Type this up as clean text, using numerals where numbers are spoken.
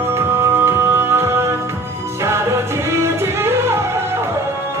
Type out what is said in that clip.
ཤ་རུ་ཅི་ཅི།